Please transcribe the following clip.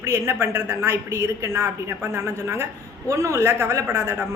என்ன பண்ணுறதுண்ணா, இப்படி இருக்குண்ணா அப்படின்னப்ப அந்த அண்ணன் சொன்னாங்க, ஒன்றும் இல்லை, கவலைப்படாதடம்மா.